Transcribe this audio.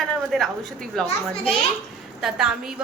चॅनलमध्ये राहू शकते ब्लॉगमध्ये. तर आता आम्ही.